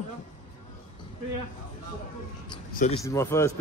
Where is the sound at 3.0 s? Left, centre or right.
Centre.